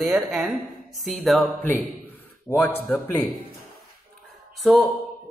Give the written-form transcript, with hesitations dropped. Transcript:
There and see the play, watch the play. So